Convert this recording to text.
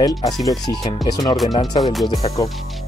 Así lo exigen, es una ordenanza del Dios de Jacob.